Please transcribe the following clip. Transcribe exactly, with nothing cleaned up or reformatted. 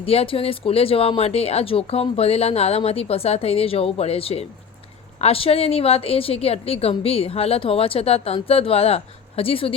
વિદ્યાર્થીઓને સ્કૂલે જવા માટે આ જોખમ ભરેલા નાળામાંથી પસાર થઈને જવું પડે છે. આશ્ચર્યની વાત એ છે કે આટલી ગંભીર હાલત હોવા છતાં તંત્ર દ્વારા હજી સુધી.